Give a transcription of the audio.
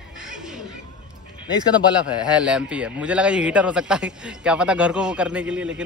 नहीं, इसका तो बल्ब है लैंप ही है। मुझे लगा ये हीटर हो सकता है, क्या पता घर को वो करने के लिए, लेकिन।